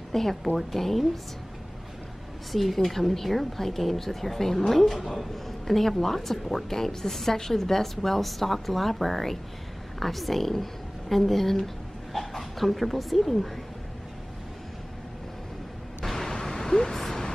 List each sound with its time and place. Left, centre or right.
0.1 s a woman's voice: centre
2.5 s a woman's voice: centre
16.1 s a sound: centre
17.0 s vehicle: centre